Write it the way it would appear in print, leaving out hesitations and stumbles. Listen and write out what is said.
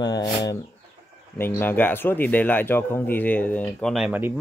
Mình mà gạ suốt thì để lại cho, không thì con này mà đi.